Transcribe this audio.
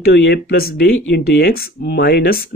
A plus b into x minus.